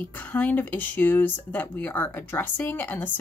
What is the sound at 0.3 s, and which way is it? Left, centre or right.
A woman's voice, left.